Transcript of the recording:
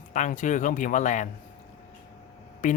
ตั้งชื่อเครื่องพิมพ์ว่า LAN.